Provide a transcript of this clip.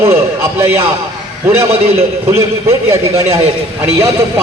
आपल्या या पुण्यामधील फुले पेठ या ठिकाणी आहेत आणि याच.